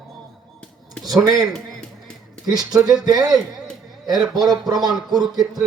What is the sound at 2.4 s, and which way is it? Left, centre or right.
Speech, right.